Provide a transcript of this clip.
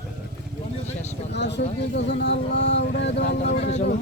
শেষ প্রান্তে আমরা। আল্লাহ উড়াই দাও, আল্লাহ উড়াই দাও।